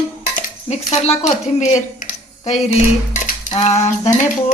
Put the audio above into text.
मिक्सरला कोथिंबीर, कैरी, धनेपूड.